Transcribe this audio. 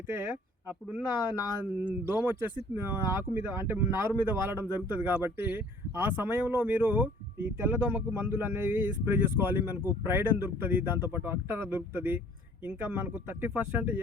అయితే అప్పుడున్న దోమ వచ్చేసి ఆకు మీద అంటే నారు మీద వాలడం జరుగుతుంది. కాబట్టి ఆ సమయంలో మీరు ఈ తెల్లదోమకు మందులు అనేవి స్ప్రే చేసుకోవాలి. మనకు ప్రైడ్ అని దొరుకుతుంది, దాంతోపాటు అక్టరా దొరుకుతుంది. ఇంకా మనకు 30%